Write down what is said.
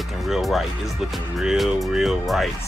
Looking real right. It's looking real, real right.